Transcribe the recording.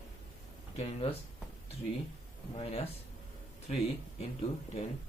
Tan inverse 3 minus 3 into tan.